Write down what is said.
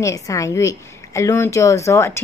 နှင့်ဆိုင်၍ အလွန်ကျော်ဇောအထ